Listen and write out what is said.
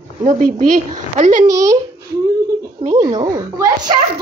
No, baby. Ala ni. Me, no. Where's your